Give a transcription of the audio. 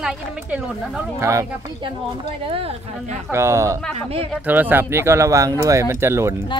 ในไม่ใช่หล่นนะเนาะลุง ครับ กับพี่จันหอมด้วยเด้อค่ะ ก็ มากขอบคุณ โทรศัพท์นี่ก็ระวังด้วยมันจะหล่น